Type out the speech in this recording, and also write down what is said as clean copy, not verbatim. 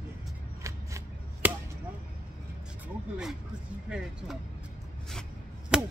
No delay. Quick you can to him. Boom.